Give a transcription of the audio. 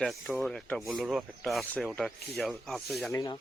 Tractor, একটা Bolero, একটা আছে, ওটা কি আছে জানি না।